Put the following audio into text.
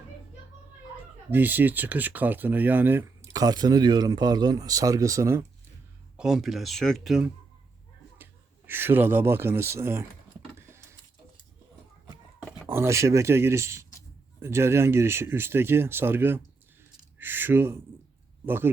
DC çıkış kartını, yani kartını diyorum pardon, sargısını komple söktüm. Şurada bakınız, ana şebeke giriş, ceryan girişi üstteki sargı, şu bakır.